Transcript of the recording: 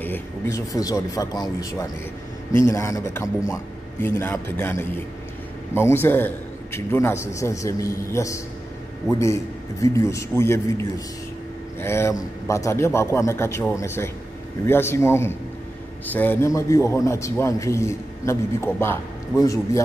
Ɛyɛ obi nso feel sɛ ɔde fa kwan wei so a na ɛyɛ. Ne nyinaa no bɛka bɔ mu a, yɛn nyinaa pɛ Ghana yie. Mahu sɛ Twene Jonas nsɛnsɛm yi, yes, wode videos, woyɛ videos, but adeɛ baako a mɛka kyerɛ wo ne sɛ, wiase mu ahu sɛ nneɛma bi wɔ hɔ na ti woanhwɛ yie na biribi kɔba a, wobɛhu sɛ obi.